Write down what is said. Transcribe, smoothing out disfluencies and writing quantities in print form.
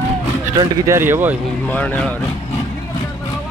Stunt की तैयारी है भाई मारने वाला।